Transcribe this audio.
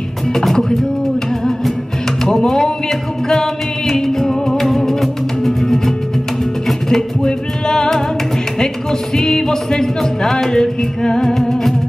Acogedora como un viejo camino, te pueblan ecos y voces nostálgicas.